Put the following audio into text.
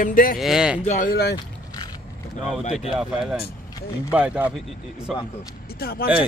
Dem deh. Yeah. Him draw the line. No, we take it off the line. Him bite off it something. It up. Hey.